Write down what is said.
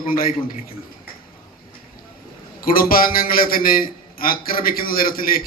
ഉണ്ടായിക്കൊണ്ടിരിക്കുന്നത്. കുടുംബാംഗങ്ങളെ തന്നെ ആക്രമിക്കുന്ന തരത്തിലേക്ക്.